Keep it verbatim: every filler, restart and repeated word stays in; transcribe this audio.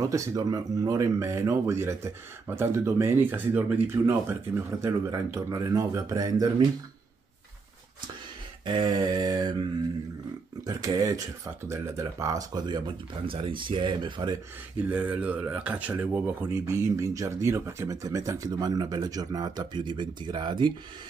Notte si dorme un'ora in meno. Voi direte: ma tanto è domenica, si dorme di più. No, perché mio fratello verrà intorno alle nove a prendermi. Ehm, perché c'è il fatto del- della Pasqua, dobbiamo pranzare insieme, fare il- la caccia alle uova con i bimbi in giardino, perché mette, mette anche domani una bella giornata, più di venti gradi.